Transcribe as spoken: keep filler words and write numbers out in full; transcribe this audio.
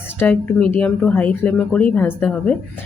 একটু medium to high ফ্লেমে করেই ভাজতে হবে।